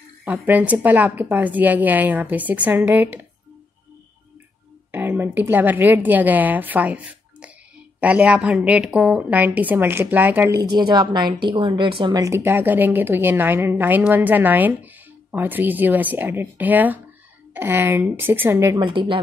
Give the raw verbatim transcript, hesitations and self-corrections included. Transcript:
और प्रिंसिपल आपके पास दिया गया है यहाँ पे six hundred and multiply by rate दिया गया है फाइव। पहले आप हंड्रेड को नाइन्टी से मल्टीप्लाई कर लीजिए। जब आप नाइन्टी को हंड्रेड से मल्टीप्लाई करेंगे तो ये nine nine one ज़ा नाइन और थ्री जीरो ऐसे एडिट है and six hundred multiply.